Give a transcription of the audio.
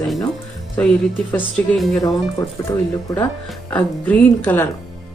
Design. So ಈ ರೀತಿ ಫಸ್ಟಿಗೆ ಹಿಂಗೆ ರೌಂಡ್ ಕೊಟ್ಬಿಟ್ಟು ಇಲ್ಲೂ ಕೂಡ ಗ್ರೀನ್ ಕಲರ್.